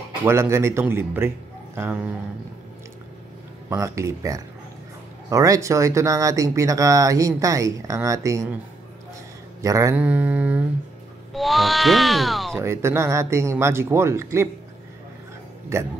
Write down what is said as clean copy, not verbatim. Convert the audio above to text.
Walang ganitong libre ang mga clipper. Alright, so ito na ang ating pinakahintay, ang ating jaran. Okay, so ito na ang ating magic wall clip. Ganda.